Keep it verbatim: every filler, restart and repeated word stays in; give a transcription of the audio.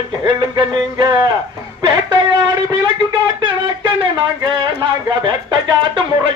கேளுங்க நீங்க. வேட்டையாடி விளக்கு காட்டு நாக்கன்னு நாங்க நாங்க வேட்டையாட்டு முறை.